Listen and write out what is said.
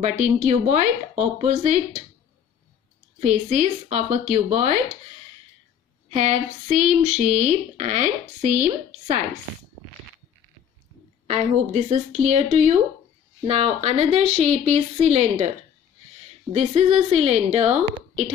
But in cuboid, opposite faces of a cuboid have same shape and same size. I hope this is clear to you. Now another shape is cylinder. This is a cylinder. It